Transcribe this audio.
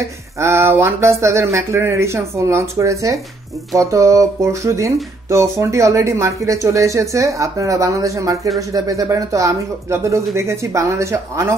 OnePlus তাদের McLaren addition phone launch করেছে গত পরশু দিন। তো ফোনটি অলরেডি মার্কেটে চলে এসেছে, আপনারা বাংলাদেশের মার্কেটও সেটা পেতে পারেন। তো আমি যতটুকু দেখেছি বাংলাদেশে।